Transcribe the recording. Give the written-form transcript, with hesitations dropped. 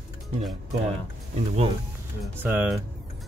You know, guy in the world. Yeah. So.